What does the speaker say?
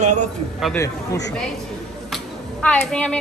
Cadê? Puxa. Ah, eu tenho a minha.